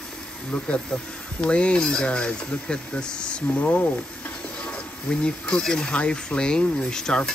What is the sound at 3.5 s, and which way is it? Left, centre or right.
Speech, left.